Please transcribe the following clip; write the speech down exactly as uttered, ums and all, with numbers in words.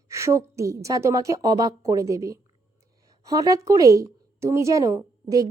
শক্তি যা তোমাকে অবাক করে দেবে। হঠাৎ করেই তুমি যেন দেখবে।